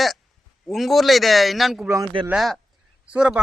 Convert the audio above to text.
உங்கள் ஊரில் இதை என்னன்னு கூப்பிடுவாங்கன்னு தெரியல. சூரப்பா.